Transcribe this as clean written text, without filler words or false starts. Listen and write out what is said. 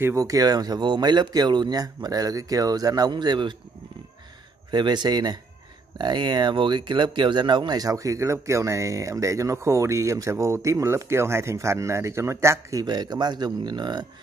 Khi vô keo em sẽ vô mấy lớp keo luôn nhá. Và đây là cái keo dán ống PVC này. Đấy, vô cái lớp keo dán ống này, sau khi cái lớp keo này em để cho nó khô đi, em sẽ vô tiếp một lớp keo hai thành phần để cho nó chắc, khi về các bác dùng cho nó.